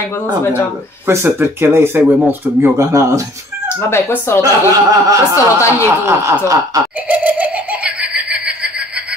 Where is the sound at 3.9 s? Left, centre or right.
Left.